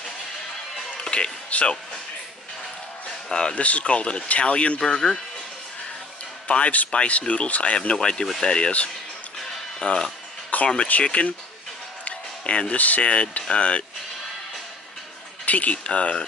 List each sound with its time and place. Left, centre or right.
0.9 s music: centre
1.5 s speech: left
3.3 s speech: left
3.5 s speech: left; by 5.2 s centre
6.4 s speech: left
7.7 s speech: left
9.8 s speech: centre
10.5 s a sound: left
10.9 s speech: left
12.0 s music: left
12.7 s speech: left
15.4 s speech: left